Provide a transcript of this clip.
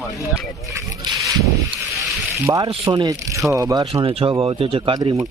1206, 1206 ભાવ થયો છે કાદરી.